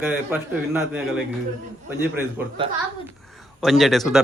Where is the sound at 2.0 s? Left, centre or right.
Centre.